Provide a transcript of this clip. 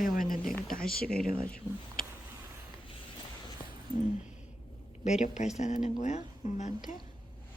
했는데 날씨가 이래가지고. 매력 발산하는 거야? 엄마한테?